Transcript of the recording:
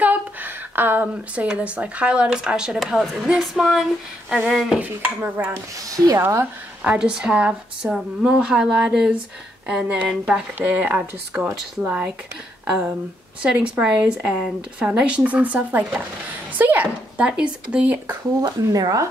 So yeah, there's like highlighters, eyeshadow palettes in this one, and then if you come around here, I just have some more highlighters, and then back there I've just got like setting sprays and foundations and stuff like that. So yeah, that is the cool mirror.